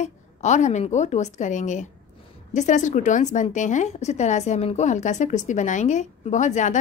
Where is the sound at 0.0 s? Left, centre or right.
Left.